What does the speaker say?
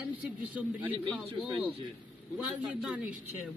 Offensive to somebody who can't walk. You. Well, you managed to.